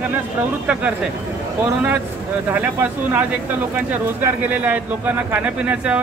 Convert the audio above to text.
करण्यास प्रवृत्त करते. कोरोना झाल्यापासून आज एक तर लोकांचे रोजगार गेलेले आहेत, लोकांना खाण्यापिण्याच्या.